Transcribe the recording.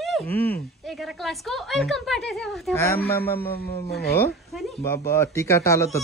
11 क्लासको welcome party थियो त्यो। आमामामामा हो बाबा, टिका टालो त।